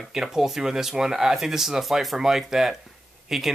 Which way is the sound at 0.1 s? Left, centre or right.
Centre.